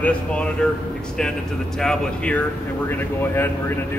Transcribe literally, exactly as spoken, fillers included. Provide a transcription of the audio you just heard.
This monitor extended to the tablet here, and we're gonna go ahead and we're gonna do